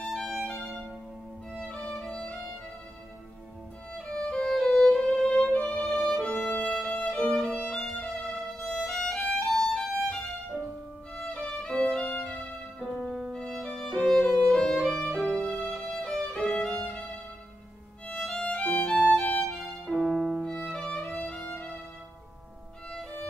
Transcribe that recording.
(no speech)